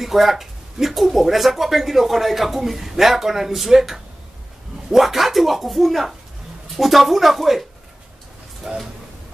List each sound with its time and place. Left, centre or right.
0.0 s speech: centre
8.6 s speech: right